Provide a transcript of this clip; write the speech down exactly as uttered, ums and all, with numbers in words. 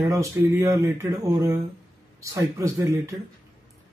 Canada Australia related اور سائپرس دے ریلیٹڈ۔